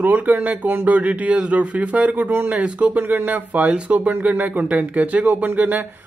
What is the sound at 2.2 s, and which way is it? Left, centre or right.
Speech, right.